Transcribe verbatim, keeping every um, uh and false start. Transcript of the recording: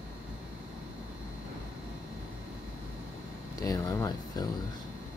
Damn, I might fail this.